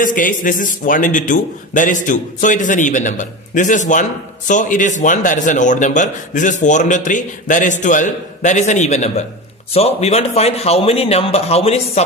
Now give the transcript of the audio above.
This case, this is 1 into 2, that is 2. So it is an even number. This is 1, so it is 1, that is an odd number. This is 4 into 3, that is 12, that is an even number. So we want to find how many